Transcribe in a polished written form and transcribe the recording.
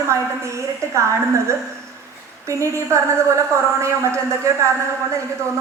ആദ്യമായിട്ട് നേരിട്ട് കാണുന്നത്. പിന്നീട് ഈ പറഞ്ഞതുപോലെ കൊറോണയോ മറ്റെന്തൊക്കെയോ കാരണങ്ങൾ കൊണ്ട് എനിക്ക് തോന്നുന്നു.